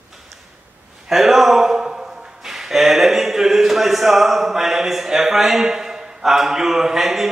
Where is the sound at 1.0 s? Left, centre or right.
Centre.